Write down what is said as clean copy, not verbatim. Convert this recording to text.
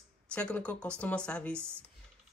Technical customer service.